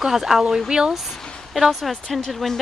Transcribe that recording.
It has alloy wheels. It also has tinted windows.